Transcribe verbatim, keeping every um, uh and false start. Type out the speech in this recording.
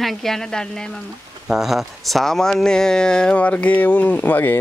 නම් කියන්න දන්නේ නෑ මම. ආහා, සාමාන්‍ය වර්ගයේ උන් වගේ.